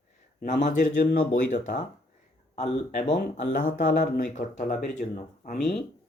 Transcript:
নামাজের জন্য বৈধতা এবং আল্লাহ তাআলার নৈকট্য লাভের জন্য আমি।